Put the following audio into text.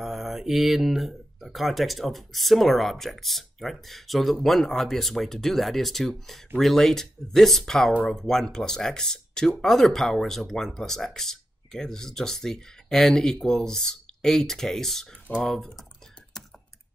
in the context of similar objects, right? So the one obvious way to do that is to relate this power of 1 plus x to other powers of 1 plus x. Okay, this is just the n equals 8 case of